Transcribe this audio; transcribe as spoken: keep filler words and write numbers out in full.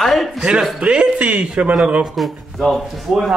Hey, das dreht sich, wenn man da drauf guckt. So, vorhin.